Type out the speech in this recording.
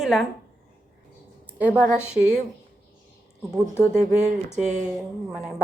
এবার আসি বুদ্ধদেবের যে মানে।